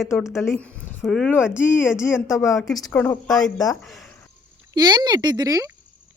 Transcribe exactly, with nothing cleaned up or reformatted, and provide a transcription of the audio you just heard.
ತೋಟದಲ್ಲಿ ಫುಲ್ಲು ಅಜ್ಜಿ ಅಜ್ಜಿ ಅಂತ ಕಿರ್ಚ್ಕೊಂಡು ಹೋಗ್ತಾ ಇದ್ದ. ಏನು ನೆಟ್ಟಿದ್ರಿ?